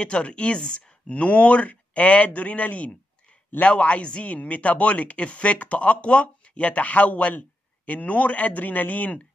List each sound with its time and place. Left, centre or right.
0.0 s speech: left